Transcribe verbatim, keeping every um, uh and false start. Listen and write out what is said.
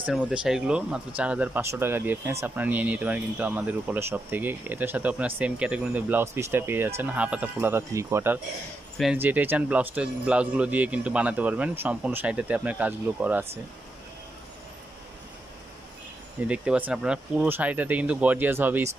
এর মধ্যে শাড়িগুলো মাত্র চার হাজার পাঁচশো টাকা দিয়ে ফ্রেন্ডস আপনারা নিয়ে নিতে পারেন কিন্তু আমাদের রূপলার শপ থেকে। এটার সাথে আপনার সেম ক্যাটাগরিতে ব্লাউজ পিসটা পেয়ে যাচ্ছেন, হাফ হাতা, ফুল হাতা, three quarter. Friends যেটাই চান ব্লাউজটা ব্লাউজগুলো দিয়ে কিন্তু বানাতে পারবেন। সম্পূর্ণ শাড়িটাতে আপনার কাজগুলো করা আছে, এই দেখতে পাচ্ছেন আপনারা পুরো শাড়িটাতে কিন্তু গর্জিয়াস হবে।